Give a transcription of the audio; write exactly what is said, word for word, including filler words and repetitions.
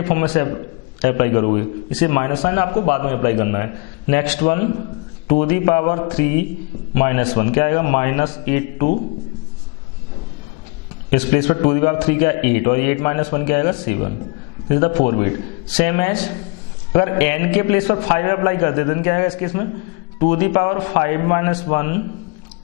Form में से apply करोगे, इसे माइनस साइन आपको बाद में अप्लाई करना है। Next one, to the power three minus one क्या आएगा? Minus eight to, इस प्लेस पर to the power three क्या एट और eight minus one क्या आएगा? Seven. This the four bit. Same as अगर एन के प्लेस पर फाइव अप्लाई करते then क्या आएगा इस केस में? Two the power five minus one.